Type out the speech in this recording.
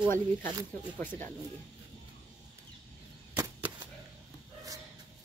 वो वाली भी खाद मैं ऊपर से डालूंगी।